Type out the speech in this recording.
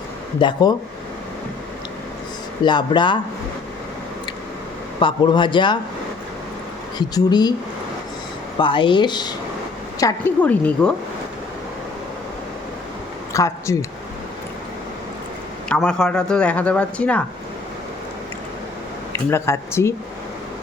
দেখো, লাবড়া, পাঁপড় ভাজা, খিচুড়ি, পায়েস, চাটনি করিনি গো, খাচ্ছি। আমার খাওয়াটা তো দেখাতে পারছি না, আমরা খাচ্ছি।